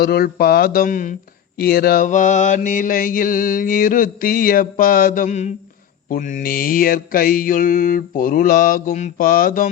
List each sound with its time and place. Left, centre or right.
0.0 s mantra: left